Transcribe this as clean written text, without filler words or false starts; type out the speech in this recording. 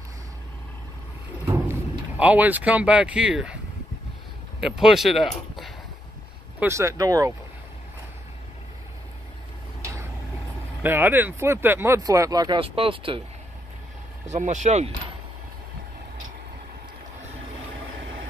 Always come back here and push it out. Push that door open. Now, I didn't flip that mud flap like I was supposed to, because I'm going to show you.